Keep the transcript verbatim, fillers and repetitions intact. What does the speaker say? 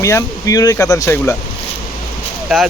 Premium পিওরের কাতান শাড়িগুলো। আর।